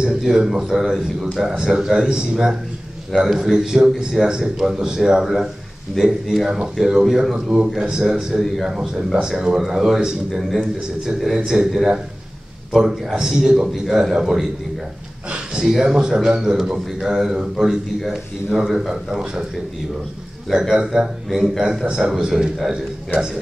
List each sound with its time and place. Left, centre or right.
0.2 s a man's voice: centre
15.2 s a man's voice: centre
20.5 s a man's voice: centre